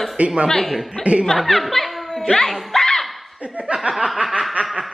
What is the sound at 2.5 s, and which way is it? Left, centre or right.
Music, centre.